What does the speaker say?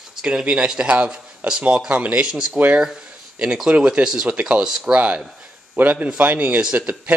It's going to be nice to have a small combination square, and included with this is what they call a scribe. What I've been finding is that the